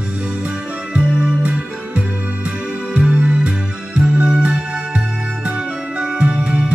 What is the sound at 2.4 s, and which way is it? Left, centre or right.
Music, right.